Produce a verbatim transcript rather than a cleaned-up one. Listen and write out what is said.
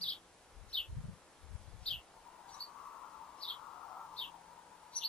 (no speech)